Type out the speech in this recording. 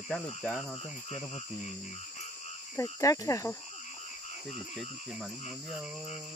Cha lụt cha nó trong kia đâu có thì. Chắc là. Cái gì chế thì mà đi mua liêu.